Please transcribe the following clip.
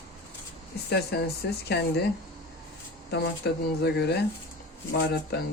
İsterseniz siz kendi damak tadınıza göre baharatlarınızı.